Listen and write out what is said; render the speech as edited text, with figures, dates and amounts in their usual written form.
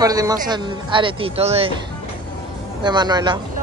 Perdimos el aretito de Manuela.